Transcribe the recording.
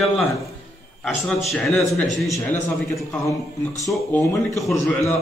يلاه 10 شعلات ولا 20 شعله صافي كتلقاهم نقصوا، وهما اللي كيخرجوا على.